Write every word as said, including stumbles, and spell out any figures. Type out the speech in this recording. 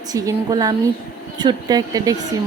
চিকেনগুলো আমি ছোট্ট একটা ডেক্সির।